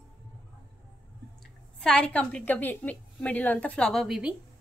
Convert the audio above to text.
శారీ కంప్లీట్గా మిడిల్ అంతా flower weaving.